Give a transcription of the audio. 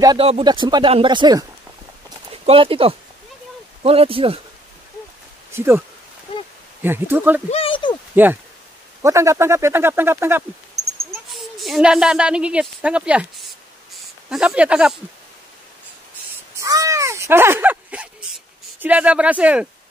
Ada budak sempadan berhasil. Kau lihat itu. Kau lihat situ. Situ. Ya, itu kau lihat. Ya, itu. Ya. Kau tangkap, tangkap ya, tangkap, tangkap, tangkap. Ndak, ndak, ndak, ini gigit. Tangkap ya. Tangkap ya, tangkap. Si Dado berhasil.